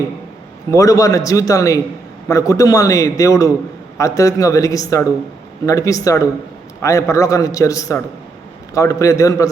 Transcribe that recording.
మోడుబారిన జీవితాల్ని, మన కుటుంబాల్ని దేవుడు అత్యధికంగా వెలిగిస్తాడు, నడిపిస్తాడు, ఆయన పరలోకానికి చేరుస్తాడు. కాబట్టి ప్రియ దేవుని.